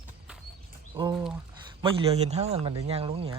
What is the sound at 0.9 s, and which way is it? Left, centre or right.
Speech, centre.